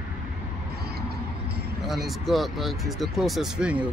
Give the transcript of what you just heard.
And it's got like, it's the closest thing you'll